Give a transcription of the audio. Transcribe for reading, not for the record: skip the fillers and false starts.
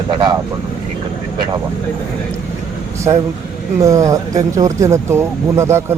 लढा आपण एकत्रित लढावा. साहेब, त्यांच्यावरती ना तो गुन्हा दाखल.